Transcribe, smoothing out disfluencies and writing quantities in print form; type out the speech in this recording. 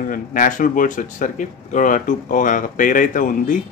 National birds వచ్చేసరికి ఒక పేరు అయితే ఉంది.